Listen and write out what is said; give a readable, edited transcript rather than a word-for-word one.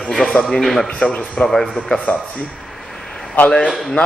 W uzasadnieniu napisał, że sprawa jest do kasacji, ale